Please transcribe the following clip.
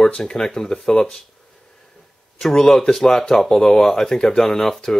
And connect them to the Philips to rule out this laptop, although I think I've done enough to